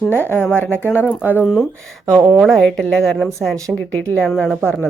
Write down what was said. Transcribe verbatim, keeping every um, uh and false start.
മരണക്കിണറും അതൊന്നും ഓണായിട്ടില്ല, കാരണം സാങ്ഷൻ കിട്ടിയിട്ടില്ല എന്നാണ് പറഞ്ഞത്.